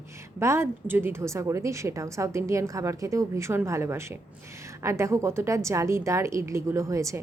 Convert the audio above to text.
বা যদি ধোসা করে দিই সেটাও। সাউথ ইন্ডিয়ান খাবার খেতেও ভীষণ ভালোবাসে। আর দেখো কতটা জালিদার ইডলিগুলো হয়েছে।